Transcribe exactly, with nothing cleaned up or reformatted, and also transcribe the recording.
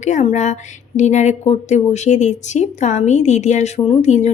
আমরা ডিনারে করতে বসিয়ে দিচ্ছি। তো আমি, দিদি আর সোনু তিনজন।